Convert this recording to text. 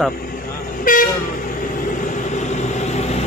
आप?